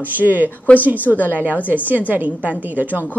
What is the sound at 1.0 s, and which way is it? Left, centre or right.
Speech, left.